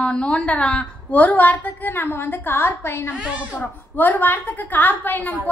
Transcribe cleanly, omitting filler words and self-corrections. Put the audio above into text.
நோண்டறான். ஒரு வாரத்துக்கு நம்ம வந்து கார் பயணம் போக போறோம். ஒரு வாரத்துக்கு கார் பயணம்.